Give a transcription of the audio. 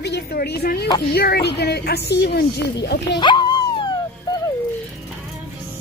The authorities on you, you're already gonna. I'll see you in juvie, okay?